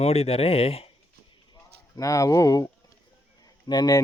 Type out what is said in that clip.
ನೋಡಿದರೆ ನಾವು ನೆನ್ನೆ.